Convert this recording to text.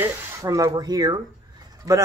From over here, but